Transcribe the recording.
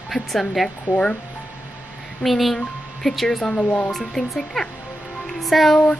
Put some decor, meaning pictures on the walls and things like that. So